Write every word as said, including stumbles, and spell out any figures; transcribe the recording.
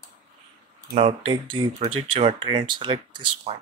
Now take the project geometry and select this point.